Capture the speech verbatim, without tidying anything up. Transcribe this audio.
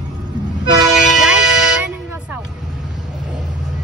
Guys, train আহিব, চাওক।